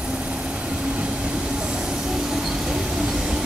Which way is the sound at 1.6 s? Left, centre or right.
Centre.